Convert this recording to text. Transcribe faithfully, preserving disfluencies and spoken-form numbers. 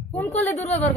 Phone করলে দুর্ব্যবহার।